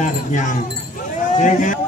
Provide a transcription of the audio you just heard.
Sebenarnya.